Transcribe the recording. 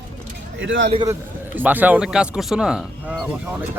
এটা না হলে বাসায় অনেক কাজ করছো না? হ্যাঁ, বাসা অনেক।